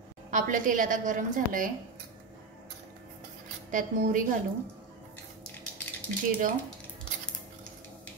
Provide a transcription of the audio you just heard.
आपलं तेल आता गरम झालंय, त्यात मोहरी घालू, जिरं.